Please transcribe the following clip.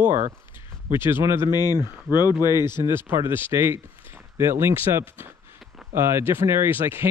Which is one of the main roadways in this part of the state that links up different areas like